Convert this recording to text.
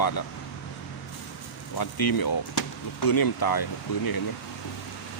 าทแล้ว วานตีไม่ออกลูกปืนนี่มันตายลูกปืนนี่เห็นไหม